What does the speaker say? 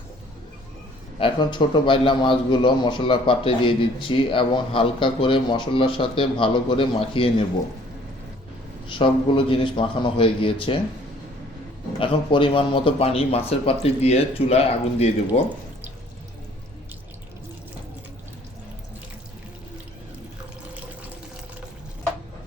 এখন ছোট বাইলা মাছগুলো মশলার পাত্রে দিয়ে দিচ্ছি এবং হালকা করে মশলার সাথে ভালো করে মাখিয়ে নেব। সবগুলো জিনিস মাখানো হয়ে গিয়েছে। এখন পরিমাণ মতো পানি মাছের পাত্রে দিয়ে চুলায় আগুন দিয়ে দেব।